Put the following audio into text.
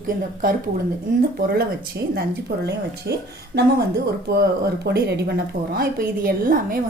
இந்த கருப்பு உளுந்து, இந்த பொருளை வச்சு, இந்த 5 பொருளையும் வச்சு நம்ம வந்து ஒரு பொடி ரெடி பண்ண போகிறோம். இப்போ இது எல்லாமே.